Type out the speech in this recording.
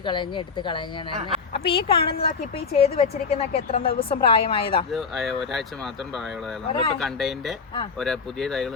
കളഞ്ഞ് എടുത്ത് കളഞ്ഞാണ്. അപ്പൊ ഈ കാണുന്നതൊക്കെ ഇപ്പൊ ഈ ചെയ്ത് വെച്ചിരിക്കുന്നതൊക്കെ എത്ര ദിവസം പ്രായമായതാ? ഇത് ഒരാഴ്ച മാത്രം പ്രായമുള്ളതാണ്. നമ്മളിപ്പോ കണ്ടതിന്റെ ഒരു പുതിയ തൈകൾ.